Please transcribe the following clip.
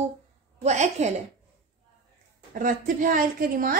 وأكل. نرتبها هاي الكلمات.